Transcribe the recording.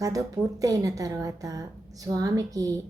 కథ పూర్తయిన తర్వాత స్వామికి.